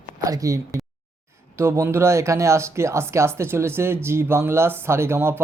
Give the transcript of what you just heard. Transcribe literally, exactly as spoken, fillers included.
আর কি। তো বন্ধুরা, এখানে আজকে আজকে আসতে চলেছে জি বাংলা সারেগামাপা।